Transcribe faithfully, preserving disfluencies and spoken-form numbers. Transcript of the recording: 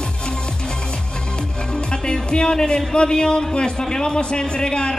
Atención en el podio, puesto que vamos a entregar.